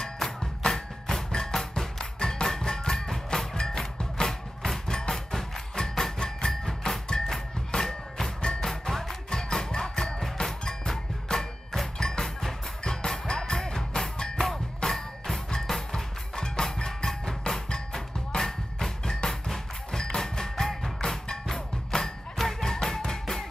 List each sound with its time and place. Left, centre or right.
0.2 s music: centre
15.6 s percussion: centre
21.5 s music: centre